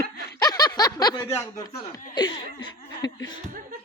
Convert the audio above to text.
60 रुपये द्या अगोदर, चला.